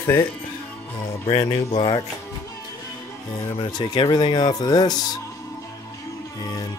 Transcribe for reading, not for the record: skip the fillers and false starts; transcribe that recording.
It, brand new block, and I'm going to take everything off of this and